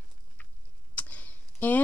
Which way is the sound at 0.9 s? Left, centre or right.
Left.